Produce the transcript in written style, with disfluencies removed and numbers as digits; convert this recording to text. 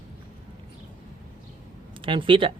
ให้มันฟิตอะ